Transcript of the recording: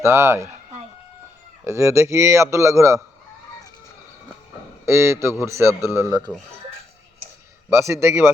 তাই? এই যে দেখি আব্দুল্লাহ ঘোরা, এই তো ঘুরছে আব্দুল্লাহ লাঠু। বাসির দেখি।